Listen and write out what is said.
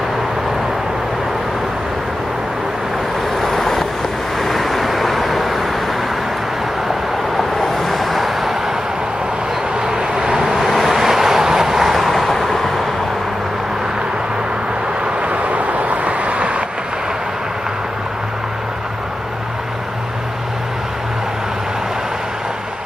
(no speech)